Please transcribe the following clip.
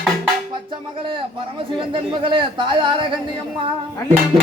பச்சை மகளே, பரமசிவந்தன் மகளே, தாயார கன்னியம்மா.